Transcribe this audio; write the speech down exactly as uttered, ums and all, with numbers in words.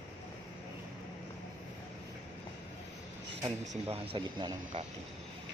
Isang simbahan sa gitna ng Makati.